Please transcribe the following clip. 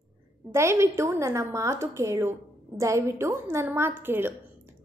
ದಯವಿಟ್ಟು ನನ್ನ ಮಾತು ಕೇಳು. ದಯವಿಟ್ಟು ನನ್ನ ಮಾತು ಕೇಳು.